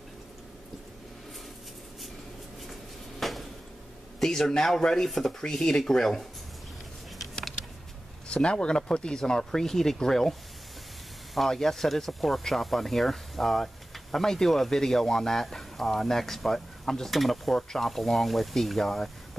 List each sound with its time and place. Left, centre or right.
2.7 s a sound: centre
4.2 s speech: centre
8.3 s speech: left
11.3 s speech: centre